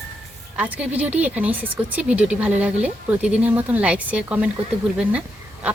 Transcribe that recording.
আজকের ভিডিওটি এখানেই শেষ করছি। ভিডিওটি ভালো লাগলে প্রতিদিনের মতন like, share, comment করতে ভুলবেন না।